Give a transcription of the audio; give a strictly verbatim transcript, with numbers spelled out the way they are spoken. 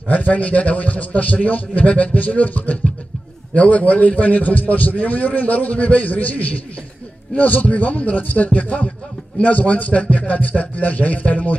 الفاني داويت خمسطاش يوم الباب تسلو تقد يا ويك ولا الفاني خمسطاش يوم يورين دارو طبيبه يزري سيجي الناس طبيبه من درات فتا الثقة الناس غوان فتا الثقة فتا الثلاجة فتا الموت.